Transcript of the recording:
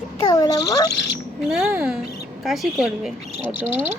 না, কাশি করবে। ওটো।